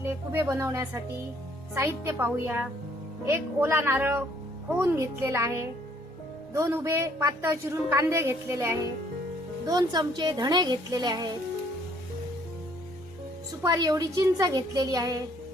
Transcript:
कुबे बनवण्यासाठी साहित्य पाहूया. एक ओला नारळ खोवून घेतलेला आहे. 2 उभे पातळ चिरून कांदे घेतलेले आहे. 2 चमचे धणे घेतलेले आहेत. सुपारी एवढी चिंच घेतलेली आहे.